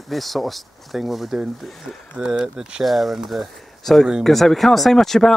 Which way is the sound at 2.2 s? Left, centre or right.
Centre.